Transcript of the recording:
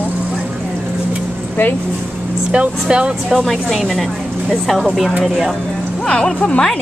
Ready? Spell Mike's name in it. This is how he'll be in the video. Oh, I want to put my